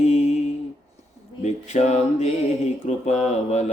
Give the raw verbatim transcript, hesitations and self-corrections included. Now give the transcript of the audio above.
భిక్షాం దేహి కృపావల.